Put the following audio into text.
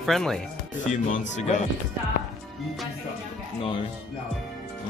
Friendly. A few months ago. No. No.